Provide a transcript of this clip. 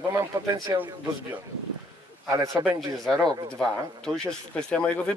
Bo mam potencjał do zbioru. Ale co będzie za rok, dwa, to już jest kwestia mojego wyboru.